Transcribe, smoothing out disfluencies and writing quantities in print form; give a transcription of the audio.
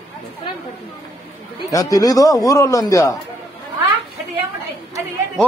తెలీదు ఊరోళ్ళు అందా.